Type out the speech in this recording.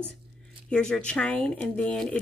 Here's your chain, and then it